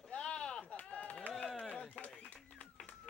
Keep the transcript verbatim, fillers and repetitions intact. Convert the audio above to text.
Yeah!